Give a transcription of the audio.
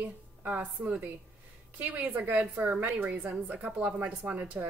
smoothie. Kiwis are good for many reasons. A couple of them I just wanted to